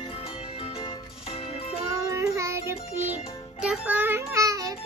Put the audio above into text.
The farmer had a pig. The farmer had a